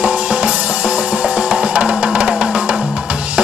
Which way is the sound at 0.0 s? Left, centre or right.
Right.